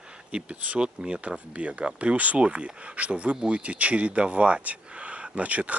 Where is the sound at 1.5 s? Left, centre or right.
Right.